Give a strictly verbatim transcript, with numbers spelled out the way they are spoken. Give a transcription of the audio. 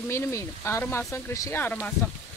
മീനും മീനും ആറുമാസം കൃഷി, ആറുമാസം.